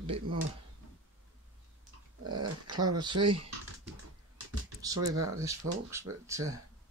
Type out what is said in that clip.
A bit more clarity. Sorry about this, folks, but.